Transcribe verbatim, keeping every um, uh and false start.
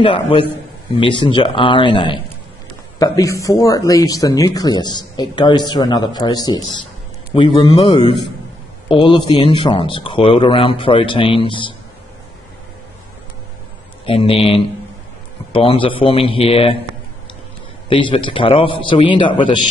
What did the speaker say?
Up with messenger R N A. But before it leaves the nucleus, it goes through another process. We remove all of the introns coiled around proteins, and then bonds are forming here. These bits are cut off, so we end up with a